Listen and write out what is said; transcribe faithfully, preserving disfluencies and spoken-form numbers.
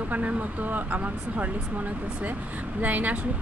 দোকানের মতো আমার কাছে হরলিক্স মনে হতেছে, জানি না আসলে।